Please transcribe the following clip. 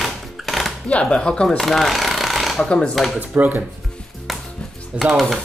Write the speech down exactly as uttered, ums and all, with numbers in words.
Yeah, but how come it's not, how come it's like, it's broken? It's not working.